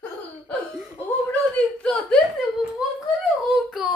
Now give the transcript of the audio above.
On va vous ça, c'est vous montrer les records.